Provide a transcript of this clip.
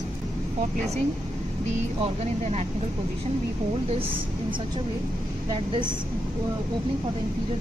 For placing the organ in the anatomical position, we hold this in such a way that this opening for the inferior